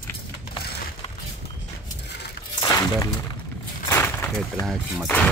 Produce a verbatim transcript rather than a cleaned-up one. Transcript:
Pueden verlo, que trae su material.